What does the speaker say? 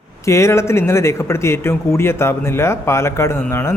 കേരളത്തിൽ ഇന്നലെ രേഖപ്പെടുത്തിയ ഏറ്റവും കൂടിയ താപനില പാലക്കാട് നിന്നാണ്.